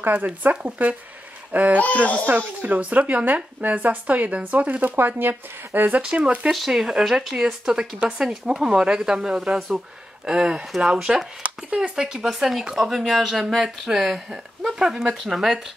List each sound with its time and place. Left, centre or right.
0.1 s speech: right
4.9 s speech: right
5.3 s speech: right
6.0 s speech: centre
6.5 s speech: centre; by 11.9 s right
11.9 s speech: centre